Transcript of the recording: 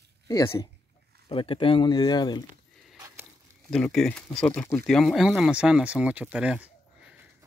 Y así, para que tengan una idea de lo que nosotros cultivamos. Es una manzana, son 8 tareas.